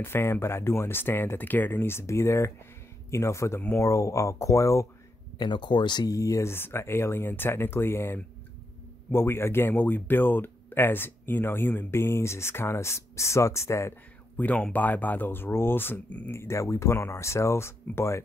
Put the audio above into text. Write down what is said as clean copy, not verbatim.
Fan, but I do understand that the character needs to be there, you know, for the moral coil. And of course, he is an alien technically, and what we build as, you know, human beings is kind of sucks that we don't abide by those rules that we put on ourselves. But